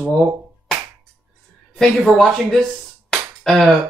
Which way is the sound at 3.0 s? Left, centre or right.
Centre.